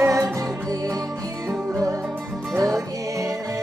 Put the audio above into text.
To lift you up again.